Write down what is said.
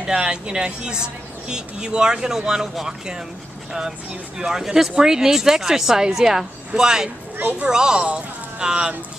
And you know, you are going to want to walk him. You are going to This breed needs exercise, yeah. But overall,